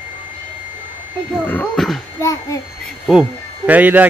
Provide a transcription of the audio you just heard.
Ik wil ook weg. Oh, ga je daar?